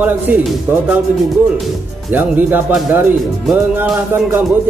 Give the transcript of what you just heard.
Koleksi total 7 gol yang didapat dari mengalahkan Kamboja.